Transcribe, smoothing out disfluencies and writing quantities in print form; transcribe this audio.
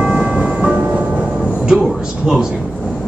Doors closing.